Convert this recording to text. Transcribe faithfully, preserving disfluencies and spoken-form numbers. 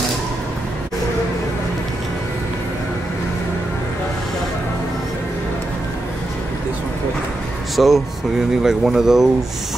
So we're gonna need like one of those.